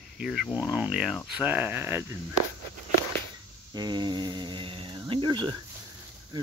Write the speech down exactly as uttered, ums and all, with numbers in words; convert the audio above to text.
Here's one on the outside, and, and I think there's a